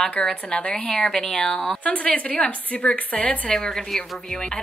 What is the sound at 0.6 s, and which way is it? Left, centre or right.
Speech, left.